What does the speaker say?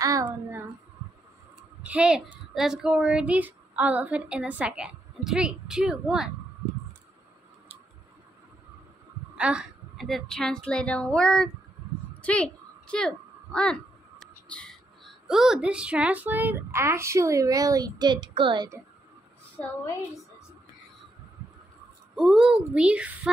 I don't know. Okay, let's go over these, all of it in a second. In 3, 2, 1. The translate don't work. 3, 2, 1. Ooh, this translate actually really did good. So where is this? Ooh, we